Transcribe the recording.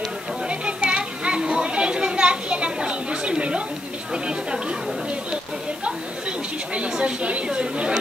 El que está yendo hacia la morena. ¿Es el mero? ¿Este que está aquí? ¿Que está cerca? Sí. Pues es como así, pero.